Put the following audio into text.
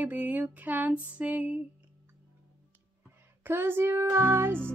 You can't see, 'cause your eyes.